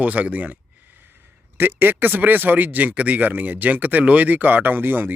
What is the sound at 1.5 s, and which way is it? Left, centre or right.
Speech, right.